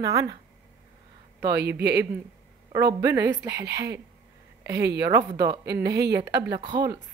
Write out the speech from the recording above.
عنها. طيب يا ابني ربنا يصلح الحال، هي رافضة ان هي تقابلك خالص.